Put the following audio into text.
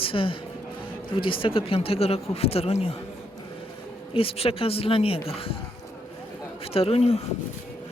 2025 roku w Toruniu jest przekaz dla niego. W Toruniu.